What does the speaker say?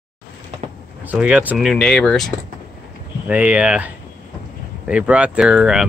So we got some new neighbors. They brought their